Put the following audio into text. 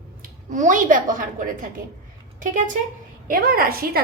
মই ব্যবহার করে থাকে। ঠিক আছে, এবার আসি।